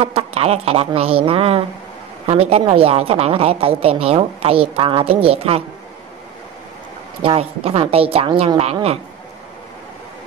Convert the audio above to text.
Tất cả các cài đặt này thì nó không biết đến bao giờ, các bạn có thể tự tìm hiểu, tại vì toàn là tiếng Việt thôi. Rồi cái phần tùy chọn nhân bản nè.